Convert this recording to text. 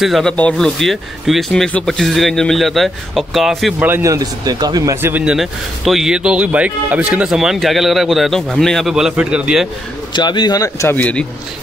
ज़्यादा पावरफुल होती है क्योंकि इसमें 125 सीसी का इंजन मिल जाता है और काफ़ी बड़ा इंजन देख सकते हैं, काफ़ी मैसिव इंजन है। तो ये तो हो गई बाइक। अब इसके अंदर सामान क्या क्या लग रहा है आपको बताता हूँ। हमने यहाँ पे बल्ब फिट कर दिया है। चाबी दिखाना, चाबी है।